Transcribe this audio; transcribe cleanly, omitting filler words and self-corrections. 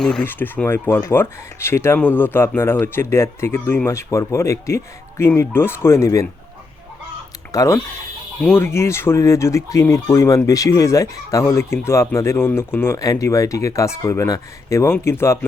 নির্দিষ্ট সময় পর পর, সেটা মূলত আপনারা হচ্ছে 1.5 থেকে 2 মাস পর পর একটি কৃমির ডোজ করে নেবেন। কারণ মুরগির শরীরে যদি কৃমির পরিমাণ বেশি হয়ে যায় তাহলে কিন্তু আপনাদের অন্য কোনো অ্যান্টিবায়োটিকে কাজ করবে না এবং কিন্তু আপনার।